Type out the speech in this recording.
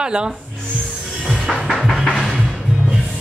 Hein.